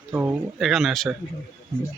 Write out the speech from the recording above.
তো এখানে আসে।